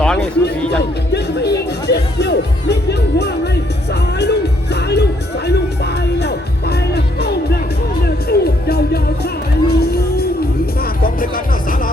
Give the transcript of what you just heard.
2นี่สูสีกัน เยอะไปอีกนิดเดียวนิดเดียวว่าไงสายลุงสายลุงสายลุงไปแล้วไปแล้วก้มแล้วก้มแล้วตู้ยาวๆสายลุง หน้ากองในการหน้าศาลา